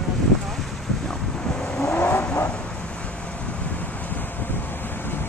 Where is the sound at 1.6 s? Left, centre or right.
Centre.